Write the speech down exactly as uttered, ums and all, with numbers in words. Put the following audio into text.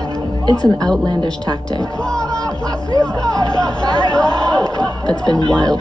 It's an outlandish tactic that's been wildly.